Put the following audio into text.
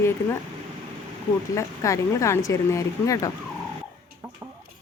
കൂട്ടിലെ കാര്യങ്ങൾ കാണിച്ചു തരുന്നതായിരിക്കും കേട്ടോ.